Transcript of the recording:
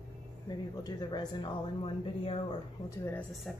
Maybe we'll do the resin all in one video, or we'll do it as a separate.